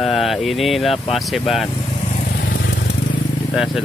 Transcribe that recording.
Inilah Paseban. Kita